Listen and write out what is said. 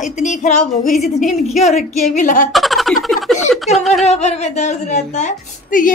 इतनी खराब हो गई जितनी इनकी और रखी है फिलहाल। कमर वमर में दर्द रहता है। तो ये।